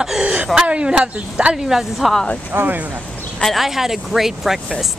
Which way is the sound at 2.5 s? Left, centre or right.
Right.